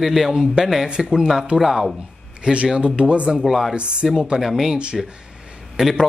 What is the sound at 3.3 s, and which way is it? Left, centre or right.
Speech, centre.